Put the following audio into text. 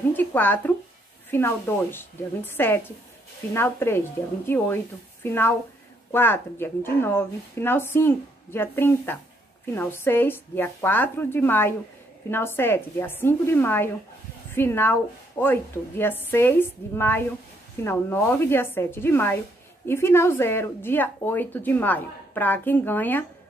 24, final 2, dia 27, final 3, dia 28, final 4, dia 29, final 5, dia 30, final 6, dia 4 de maio, final 7, dia 5 de maio, final 8, dia 6 de maio, final 9, dia 7 de maio e final 0, dia 8 de maio. Para quem ganha